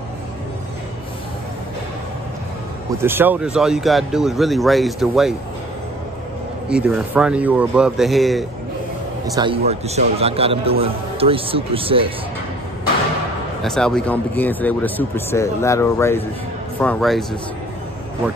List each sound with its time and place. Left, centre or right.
3.0 s speech: centre
6.7 s speech: centre
9.3 s a man's voice: centre
13.6 s speech: centre